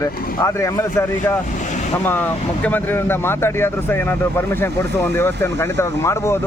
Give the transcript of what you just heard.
ಆದರೆ MLA sir ಈಗ ನಮ್ಮ ಮುಖ್ಯಮಂತ್ರಿಗಳಿಂದ ಮಾತಾಡಿ ಆದರೂ ಸಹ ಏನಾದರೂ ಪರ್ಮಿಷನ್ ಕೊಡಿಸುವ ಒಂದು ವ್ಯವಸ್ಥೆಯನ್ನು ಖಂಡಿತವಾಗಿ ಮಾಡ್ಬೋದು.